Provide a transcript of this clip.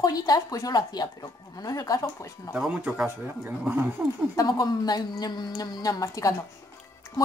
Joyitas, pues yo lo hacía, pero como no es el caso, pues no. Te hago mucho caso, ¿eh? Aunque no. Estamos masticando.